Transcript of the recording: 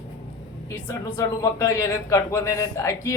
ಈ ಸಣ್ಣ ಸಣ್ಣ ಮಕ್ಕಳಿಗೆ ಏನೈತೆ ಕಟ್ಕೊಂಡೇನೈತೆ ಅಕ್ಕಿ.